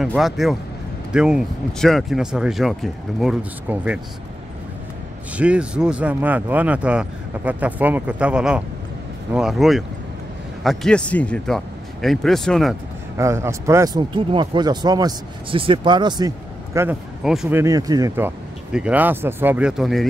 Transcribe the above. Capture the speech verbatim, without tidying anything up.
Araranguá deu, deu um, um tchan aqui nessa região aqui, do Morro dos Conventos. Jesus amado, olha na a plataforma que eu tava lá, ó, no arroio. Aqui assim, gente, ó, é impressionante. As praias são tudo uma coisa só, mas se separam assim. Cada... Olha um chuveirinho aqui, gente, ó. De graça, só abrir a torneirinha.